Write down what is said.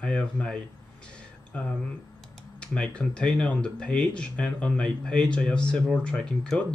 I have my container on the page, and on my page I have several tracking codes.